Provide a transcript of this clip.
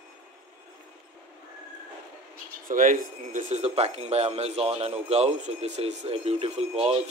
So guys, this is the packing by Amazon and Ugaoo. So this is a beautiful box.